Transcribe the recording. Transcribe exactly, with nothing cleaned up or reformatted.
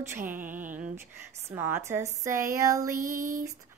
Change, small to say the least.